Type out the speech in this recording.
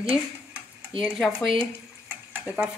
E ele já tá.